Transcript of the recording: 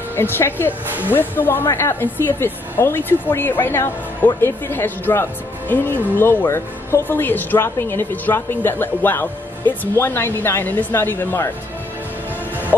And check it with the Walmart app and see if it's only $2.48 right now or if it has dropped any lower. Hopefully it's dropping, and if it's dropping, that, wow, it's $1.99 and it's not even marked.